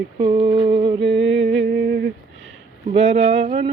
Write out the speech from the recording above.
করে বেড়ানো।